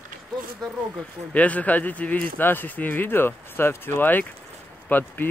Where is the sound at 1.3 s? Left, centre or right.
Left.